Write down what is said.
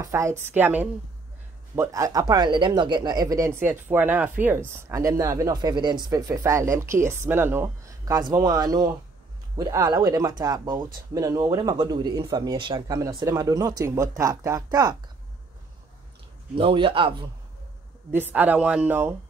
Fight scamming. But apparently them not get no evidence yet, 4.5 years. And them not have enough evidence for file them case. I don't know. Because I want to know, with all the way them a talk about, I don't know what them a go do with the information. Because I don't see them a do nothing but talk, talk, talk. Now you have this other one now.